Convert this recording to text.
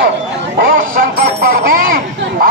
उस संकट पर भी।